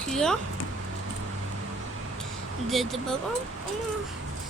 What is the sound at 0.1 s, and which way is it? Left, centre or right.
Speech, centre.